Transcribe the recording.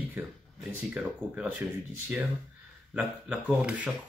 Ainsi qu'à la coopération judiciaire, l'accord de chaque.